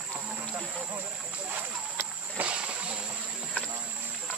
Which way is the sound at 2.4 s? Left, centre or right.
Right.